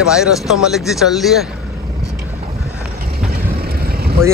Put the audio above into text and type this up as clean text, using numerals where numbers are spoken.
भाई रुस्तम मलिक जी चल लिए और ये।